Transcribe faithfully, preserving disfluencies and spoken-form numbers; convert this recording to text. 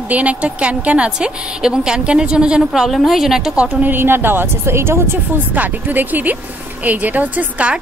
দেন একটা can can আছে এবং ক্যান ক্যানের জন্য যেন প্রবলেম না হয় এই জন্য একটা কটনের ইনার দেওয়া আছে। সো এটা হচ্ছে ফুল স্কার্ট, একটু দেখিয়ে দিই। এই যেটা হচ্ছে স্কার্ট।